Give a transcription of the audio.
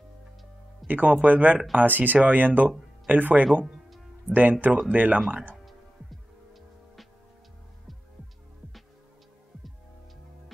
Y como puedes ver, así se va viendo el fuego dentro de la mano.